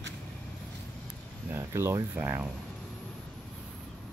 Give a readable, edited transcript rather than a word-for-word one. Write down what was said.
Là cái lối vào.